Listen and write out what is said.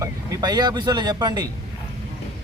మీ పై ఆఫీసర్లు చెప్పండి.